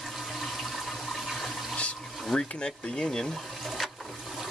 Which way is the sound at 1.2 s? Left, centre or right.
Centre.